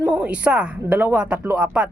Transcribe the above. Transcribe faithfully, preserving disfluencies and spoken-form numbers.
Mo, isa, dalawa, tatlo, apat.